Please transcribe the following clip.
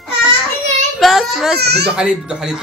بس بس. بده حليب، بده حليب.